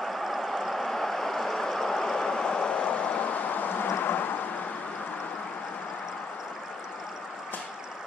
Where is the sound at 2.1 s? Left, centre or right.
Left.